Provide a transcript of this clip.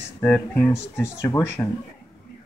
The pins distribution.